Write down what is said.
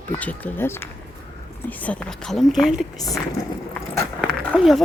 Böcekliler. Neyse, hadi bakalım, geldik biz. Ay yavaş.